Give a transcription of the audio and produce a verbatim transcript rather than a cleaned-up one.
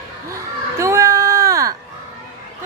도야!